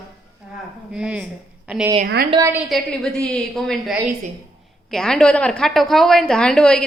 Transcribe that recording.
હા. અને હાંડવાની તો એટલી બધી કોમેન્ટ આવી છે કે હાંડવો તમારે ખાટો ખાવો હોય ને તો હાંડવો.